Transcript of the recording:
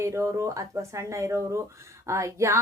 ಇರೋರು ಅಥವಾ ಸಣ್ಣ ಇರೋರು.